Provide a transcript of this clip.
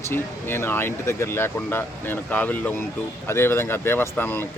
నేను ఆ ఇంటి దగ్గర లేకుండా నేను కావిల్లో ఉంటూ అదేవిధంగా దేవస్థానం.